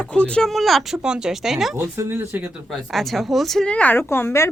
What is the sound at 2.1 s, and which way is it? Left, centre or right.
Speech, right.